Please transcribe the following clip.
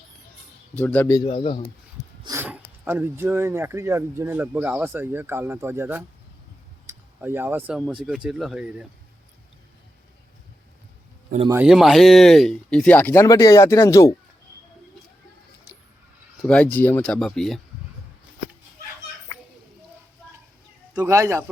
જોરદાર બે જ વાગે. હા, અને વિજય નીકળી ગયા. વિજયને લગભગ આવે છે અહીંયા, કાલના તો જ્યાં હતા, અહીંયા આવે છે. મસી છે એટલે હઈ રે. અને માહી માહી એથી આખી જાન બટી અહીંયા આતી ને જો. તો ગાય જીએમાં ચાબા પીએ. તો ગાય.